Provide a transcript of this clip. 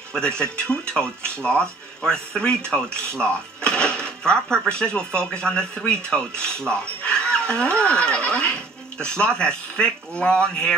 Whether it's a two-toed sloth or a three-toed sloth. For our purposes, we'll focus on the three-toed sloth. Oh. The sloth has thick, long hair.